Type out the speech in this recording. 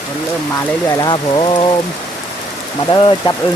คนเริ่มมาเรื่อยๆแล้วครับผม มาเด้อจับอึ่ง.